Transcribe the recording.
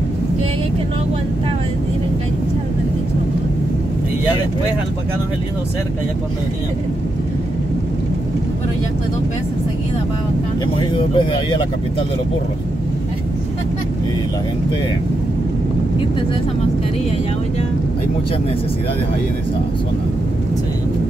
Yo llegué que no aguantaba de ir enganchado el dicho bus. Y ya después al bacano se le hizo cerca, ya cuando veníamos. Pero ya fue dos veces seguida, va bacano. Hemos ido dos veces ahí a la capital de los burros. Y la gente... Quítese esa mascarilla, ya o ya. Hay muchas necesidades ahí en esa zona. Sí.